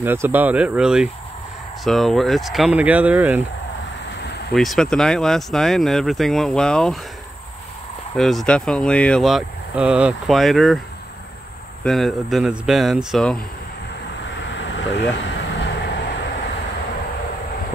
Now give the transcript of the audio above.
That's about it, really. So it's coming together, and we spent the night last night and everything went well. It was definitely a lot quieter than it's been. So, but yeah.